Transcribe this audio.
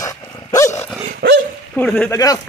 Kurde, ta gra.